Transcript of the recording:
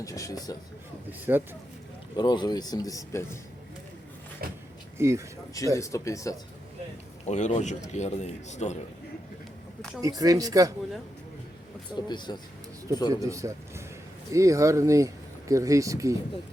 60. 60. Розовий 75. І Чилі 150. Огірочок такий гарний 100 гривень. І кримська? 150. 150. І гарний киргизький.